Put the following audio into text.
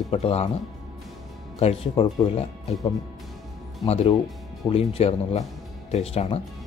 പെട്ടതാണ്. കഴിച്ച് കുഴപ്പമില്ല, അല്പം മധുരവും പുളിയും ചേർന്നുള്ള ടേസ്റ്റാണ്.